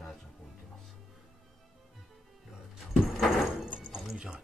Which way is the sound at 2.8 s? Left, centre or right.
Centre.